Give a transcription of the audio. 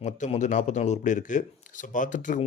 மொத்தம் வந்து 44 உருப்படி இருக்குது. ஸோ பார்த்துட்டு.